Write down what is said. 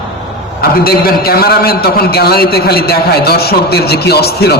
আপনি দেখবেন ক্যামেরাম্যান তখন গ্যালারিতে খালি দেখায় দর্শকদের যে কি অস্থিরতা।